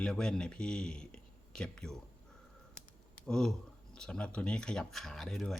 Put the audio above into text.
11 ในพี่เก็บอยู่ โอ้สำหรับตัวนี้ขยับขาได้ด้วย